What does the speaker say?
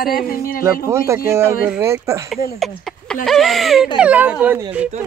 La punta quedó algo recta. La charrita.